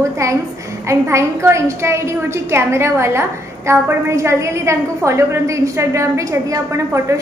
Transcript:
Thanks. And ଭାଇଙ୍କ insta ID ହେଉଛି camera ବାଲା। ତ ଆପଣମାନେ ଜଲ୍ଦି ଜଲ୍ଦି ତାଙ୍କୁ ଫଲୋ କରନ୍ତୁ ଇନଷ୍ଟାଗ୍ରାମରେ ଯଦି ଆପଣ ଫଟୋ।